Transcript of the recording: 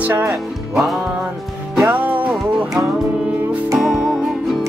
尺，還有幸福。